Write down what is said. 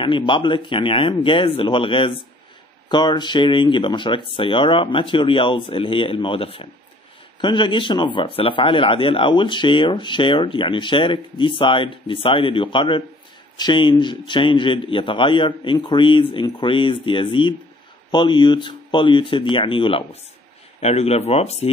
يعني public يعني عام، جاز اللي هو الغاز، car sharing يبقى مشاركة السيارة، materials اللي هي المواد الخام. Conjugation of verbs، الأفعال العادية الأول: share، shared يعني يشارك، decide، decided يقرر، change، changed يتغير، increase، increased يزيد، pollute، polluted يعني يلوث. Irregular verbs.